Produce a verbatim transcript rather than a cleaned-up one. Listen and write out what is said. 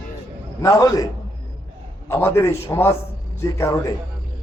না হলে আমাদের এই সমাজ যে কারণে।